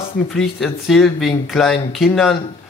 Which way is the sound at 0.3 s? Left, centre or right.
Centre.